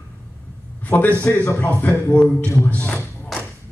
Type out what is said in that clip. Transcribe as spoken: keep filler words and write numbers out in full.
For this is a prophetic word to us.